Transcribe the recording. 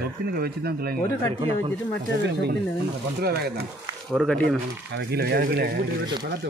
வச்சு தான். ஒரு கட்டியை வச்சுட்டு மற்ற 10 ரூபா வேகத்தான். ஒரு கட்டியை. அதை கீழே.